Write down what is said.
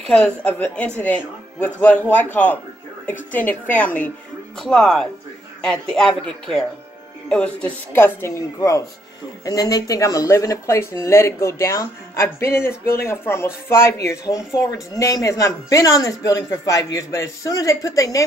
Because of an incident with who I call extended family, Claude, at the Advocate Care. It was disgusting and gross. And then they think I'm going to live in a place and let it go down. I've been in this building for almost 5 years. Home Forward's name has not been on this building for 5 years. But as soon as they put their name